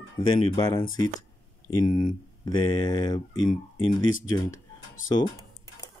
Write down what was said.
Then we balance it in this joint. So.